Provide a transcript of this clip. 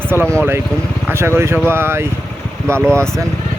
আসসালামু আলাইকুম। আশা করি সবাই ভালো আছেন।